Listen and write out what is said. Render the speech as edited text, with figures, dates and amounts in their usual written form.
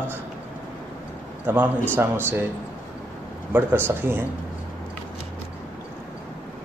तमाम इंसानों से बढ़कर सख़ी हैं।